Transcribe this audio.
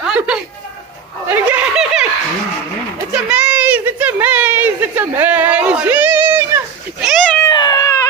Okay. It's a maze, it's a maze, it's amazing. Yeah!